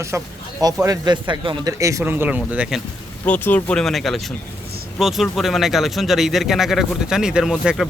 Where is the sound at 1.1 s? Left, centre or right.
Right.